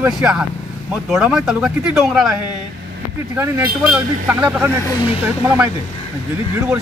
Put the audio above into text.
रहिवासी आहात. मग दोडामार्ग तालुका किती डोंगराळ आहे, किती ठिकाणी नेटवर्क अगदी चांगल्या प्रकारे नेटवर्क मिळतं हे तुम्हाला माहिती आहे. गेली 1.5 वर्ष.